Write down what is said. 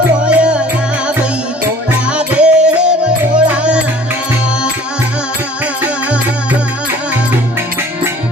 રોયલા ભાઈ થોડા રે થોડા.